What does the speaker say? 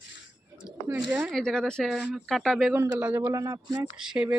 এই যে এই জায়গাতে আছে কাটা বেগুন গুলা যে বলেন আপনি, সেই।